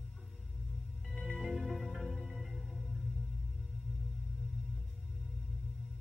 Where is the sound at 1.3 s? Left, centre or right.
Centre.